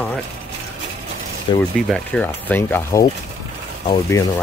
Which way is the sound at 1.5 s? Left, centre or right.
Centre.